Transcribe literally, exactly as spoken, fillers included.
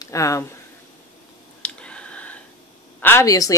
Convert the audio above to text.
Um, obviously,